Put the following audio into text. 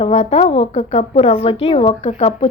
తర్వాత 1 cup రవ్వకి 1 cup.